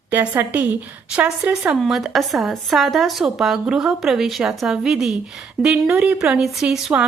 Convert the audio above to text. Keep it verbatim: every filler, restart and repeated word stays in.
त्यासाठी शास्त्रसंमत असा साधा सोपा गृहप्रवेशाचा विधी दिंडोरी प्रणित श्री स्वामी.